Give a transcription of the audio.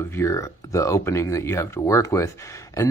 the opening that you have to work with. And